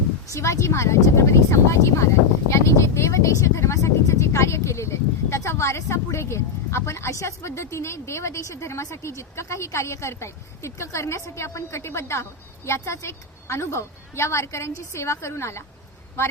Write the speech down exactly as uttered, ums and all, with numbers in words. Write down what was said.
शिवाजी महाराज, छत्रपती संभाजी महाराज यांनी जे देवदेश धर्मासाठीचं जे कार्य केलेलं आहे, त्याचा वारसा पुढे घेत आपण अशाच पद्धतीने देवदेश धर्मासाठी जितकं काही कार्य करताय तितकं करण्यासाठी आपण कटिबद्ध आहोत. याचाच एक अनुभव या वारकऱ्यांची सेवा करून आला.